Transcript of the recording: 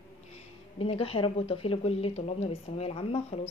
بالنجاح يا رب والتوفيق لكل طلابنا بالثانوية العامة. خلاص.